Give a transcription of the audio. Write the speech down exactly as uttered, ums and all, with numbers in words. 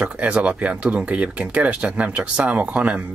Csak ez alapján tudunk egyébként keresni, nem csak számok, hanem